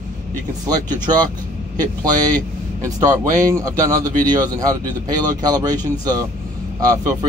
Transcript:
You can select your truck, hit play, and start weighing. I've done other videos on how to do the payload calibration, so feel free.